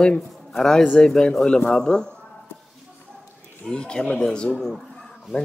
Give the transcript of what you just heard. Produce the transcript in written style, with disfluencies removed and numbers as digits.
הרי זה בן עולם הבא? ווי קען מען דען זאגן? א מענטש.